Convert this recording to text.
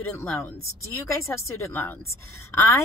Student loans. Do you guys have student loans? I